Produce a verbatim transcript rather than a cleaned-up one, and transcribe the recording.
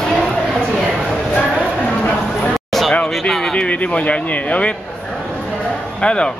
Ayo Widi, Widi, Widi mau nyanyi. Ya Wid. Ayo dong.